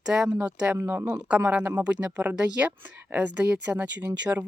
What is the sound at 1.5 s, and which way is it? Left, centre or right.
Speech, centre.